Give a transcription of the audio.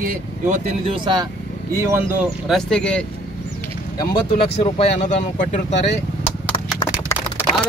ಇವತ್ತಿನ ದಿವಸ ಈ ಒಂದು ರಸ್ತೆಗೆ 80 ಲಕ್ಷ ರೂಪಾಯಿ ಅನುದಾನ ಕೊಟ್ಟಿರುತ್ತಾರೆ.